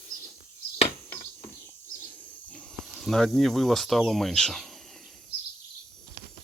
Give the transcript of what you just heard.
На одній вила стало менше.